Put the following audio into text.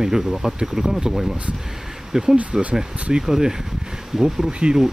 いろいろ分かってくるかなと思います。で、本日ですね、追加で GoPro Hero。